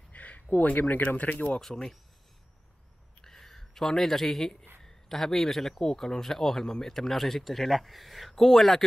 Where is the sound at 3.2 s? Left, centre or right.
Centre.